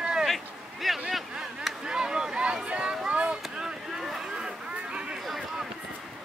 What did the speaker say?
Hey, Neil, Neil.